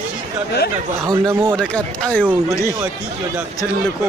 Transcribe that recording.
አሁን ደግሞ ወደ ቀጣዩ እንግዲህ ትልቁ።